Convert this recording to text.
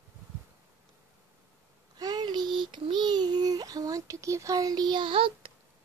Harley, come here. I want to give Harley a hug.